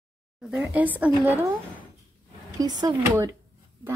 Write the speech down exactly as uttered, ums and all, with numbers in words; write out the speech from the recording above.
So there is a little piece of wood.